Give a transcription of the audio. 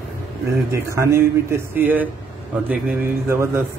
खाने में भी टेस्टी है और देखने में भी ज़बरदस्त।